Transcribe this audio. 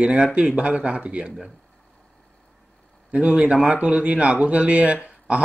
ඉගෙන ගත්තේ විභාග සහතිකයක් ගන්න. එතකොට මේ තමා තුළ තියෙන අකුසලය.